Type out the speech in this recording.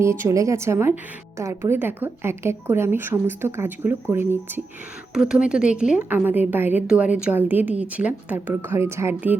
মেয়ে চলে গেছে আমার। তারপরে দেখো এক এক করে আমি সমস্ত কাজগুলো করে নিচ্ছি। প্রথমে তো দেখলে আমাদের বাইরের দুয়ারে জল দিয়ে দিয়েছিলাম, তারপর ঘরে ঝাড় দিয়ে।